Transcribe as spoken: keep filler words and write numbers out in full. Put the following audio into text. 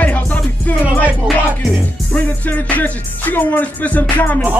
House, I be feeling like Barack in it. Bring her to the trenches, she gon' wanna spend some time in it.